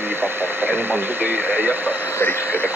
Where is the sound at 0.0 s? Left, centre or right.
Right.